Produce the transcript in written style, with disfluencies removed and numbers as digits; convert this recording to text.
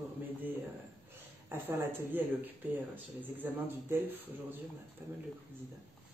Pour m'aider à faire l'atelier, elle est occupée sur les examens du DELF. Aujourd'hui, on a pas mal de candidats.